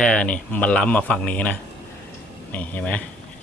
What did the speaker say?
นี่มันล้ำมาฝั่งนี้นะ นี่เห็นไหม